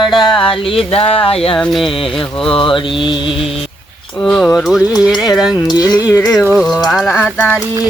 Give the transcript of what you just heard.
લીધા અમે હોરી. ઓ રૂડી રે રંગીલી રે ઓ વાલા તારી.